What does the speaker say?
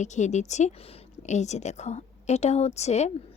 দেখিয়ে দিচ্ছি। এই যে দেখো, এটা হচ্ছে।